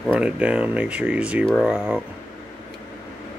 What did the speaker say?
Run it down, make sure you zero out.